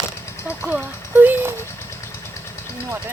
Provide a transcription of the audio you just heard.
ก็กลัว มีหนวดด้วย